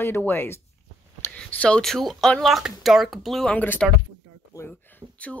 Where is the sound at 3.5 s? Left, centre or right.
Left.